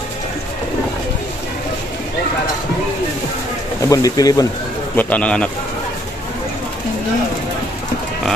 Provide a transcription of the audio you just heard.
Bun, dipilih Bun, buat anak-anak.